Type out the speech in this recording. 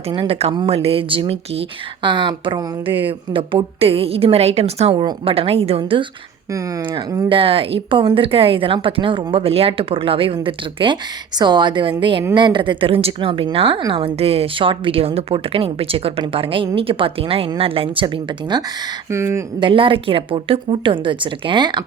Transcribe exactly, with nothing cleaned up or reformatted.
பார்த்திங்கன்னா இந்த கம்மல், ஜிமிக்கி, அப்புறம் வந்து இந்த பொட்டு, இது மாதிரி ஐட்டம்ஸ் தான் விழும். பட் ஆனால் இது வந்து இந்த இப்போ வந்திருக்க இதெல்லாம் பார்த்திங்கன்னா ரொம்ப விளையாட்டு பொருளாகவே வந்துட்டுருக்கு. ஸோ அது வந்து என்னன்றதை தெரிஞ்சுக்கணும் அப்படின்னா நான் வந்து ஷார்ட் வீடியோ வந்து போட்டிருக்கேன், நீங்கள் போய் செக் அவுட் பண்ணி பாருங்கள். இன்றைக்கி பார்த்தீங்கன்னா என்ன லஞ்ச் அப்படின்னு பார்த்தீங்கன்னா வெள்ளாரக்கீரை போட்டு கூட்டு வந்து வச்சுருக்கேன்.